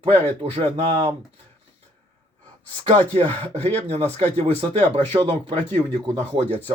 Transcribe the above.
Перед уже на скате гребня, на скате высоты, обращенном к противнику, находятся.